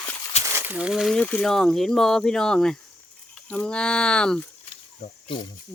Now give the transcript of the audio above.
ดอกหนึ่งอยู่พี่น้อง เห็นบ่พี่น้องน่ะ งาม ๆ ดอกจูม